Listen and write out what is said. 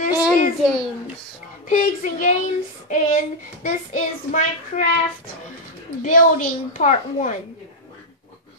And games. Pigs and Games, and this is Minecraft Building Part 1.